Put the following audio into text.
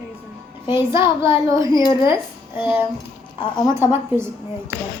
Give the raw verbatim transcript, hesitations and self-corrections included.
Feyza ablayla oynuyoruz. Ee, ama tabak gözükmüyor iki dakika.